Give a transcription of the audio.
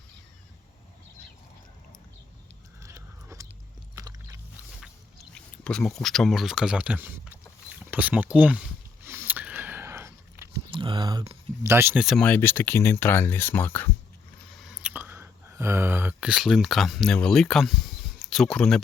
По смаку що можу сказати? По смаку дачниця має більш такий нейтральний смак. Кислинка невелика, цукру не